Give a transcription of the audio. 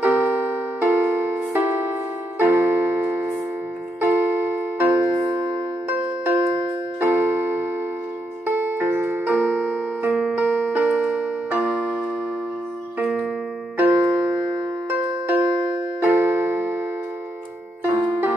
(no speech)